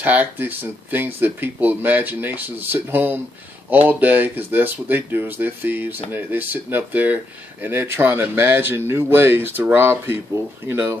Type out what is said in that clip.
Tactics and things that people imaginations sitting home all day, because that's what they do, is they're thieves, and they're sitting up there and they're trying to imagine new ways to rob people, you know.